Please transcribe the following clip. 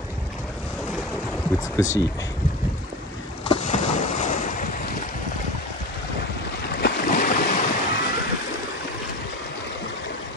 美しい。